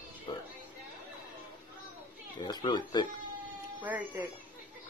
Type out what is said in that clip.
But yeah, it's really thick. Very thick.